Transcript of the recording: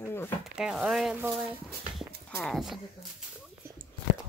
I don't know if it's a girl or a boy. Cause.